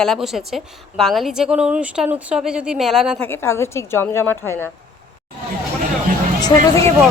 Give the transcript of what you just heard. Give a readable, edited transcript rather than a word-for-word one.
মেলা বসেছে। বাঙালি যে কোনো অনুষ্ঠান উৎসবে যদি মেলা না থাকে তাহলে ঠিক জমজমাট হয় না। ছোট থেকে বড়।